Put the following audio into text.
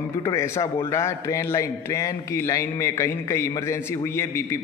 Computer ऐसा बोल रहा है train line, train की लाइन में कहीं न कहीं इमरजेंसी हुई है, बीपी।